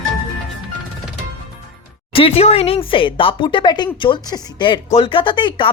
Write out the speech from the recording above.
তৃতীয় ইনিংসে দাপুটে ব্যাটিং চলছে শীতের। কলকাতাতেই।